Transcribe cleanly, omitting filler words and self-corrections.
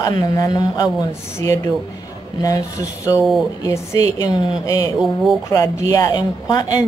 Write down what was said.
Nananom wɔ nseɛ do. Nanso so yɛse owuo koradeɛ a nkwa.